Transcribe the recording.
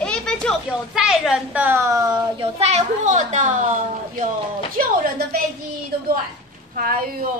飞机有载人的，有载货的，有救人的飞机，对不对？还有。